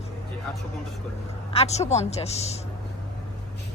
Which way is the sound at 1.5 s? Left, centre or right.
Left.